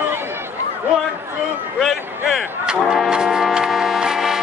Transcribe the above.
1, 2, ready, and.